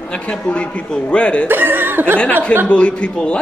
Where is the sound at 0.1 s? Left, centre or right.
Centre.